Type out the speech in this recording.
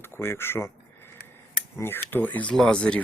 Якщо ніхто із лазерів.